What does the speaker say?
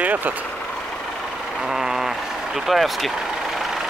Этот Тутаевский.